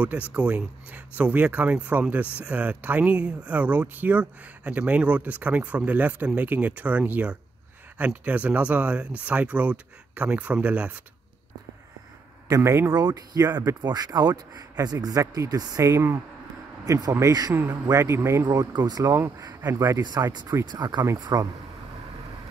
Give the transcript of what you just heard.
Is going. So we are coming from this tiny road here, and the main road is coming from the left and making a turn here. And there's another side road coming from the left. The main road here, a bit washed out, has exactly the same information where the main road goes long and where the side streets are coming from.